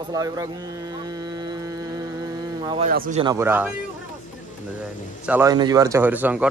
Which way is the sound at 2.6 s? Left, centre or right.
Centre.